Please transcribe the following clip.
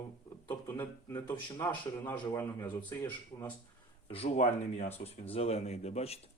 Тобто не товщина, а ширина жувального м'язу. Це є ж у нас жувальний м'яз, ось він зелений йде, бачите?